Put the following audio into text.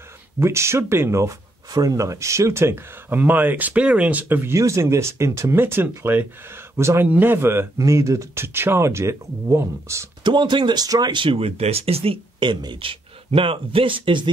which should be enough for a night's shooting. And my experience of using this intermittently was I never needed to charge it once. The one thing that strikes you with this is the image. Now, this is the